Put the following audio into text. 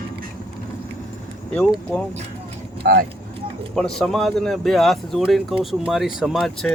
એવું કોમ. પણ સમાજને બે હાથ જોડીને કહું છું, મારી સમાજ છે.